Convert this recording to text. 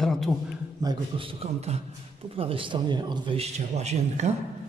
Kwadratu, małego prostokąta. Po prawej stronie od wejścia łazienka.